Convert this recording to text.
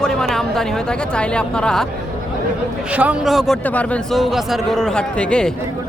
পরিমাণে আমদানি হয়ে থাকে, চাইলে আপনারা সংগ্রহ করতে পারবেন চৌগাছার গরুর হাট থেকে।